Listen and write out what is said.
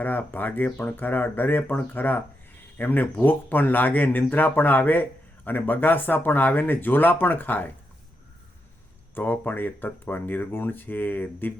ખરા, ભાગે પણ ખરા, ડરે પણ ખરા, એમને ભૂખ પણ લાગે, નિંદ્રા પણ આવે અને બગાસા પણ આવે ને ઝોલા પણ ખાય, તો પણ એ તત્વ નિર્ગુણ છે, દિવ્ય.